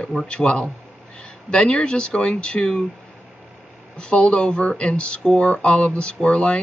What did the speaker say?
It worked well. Then you're just going to fold over and score all of the score lines.